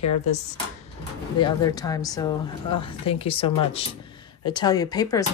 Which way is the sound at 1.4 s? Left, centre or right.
Centre.